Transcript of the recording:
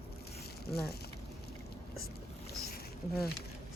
На.